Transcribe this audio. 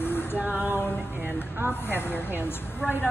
Down and up, having your hands right